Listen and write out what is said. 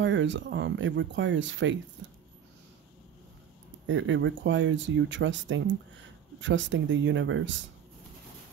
It requires faith. It requires you trusting the universe.